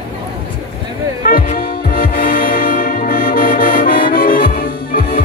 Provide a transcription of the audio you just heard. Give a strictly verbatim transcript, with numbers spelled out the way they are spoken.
(no speech)